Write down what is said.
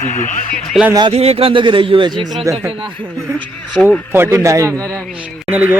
ગયું. પેલા નાથી એક રન રહી ગયું છે. ઓ 49. જો.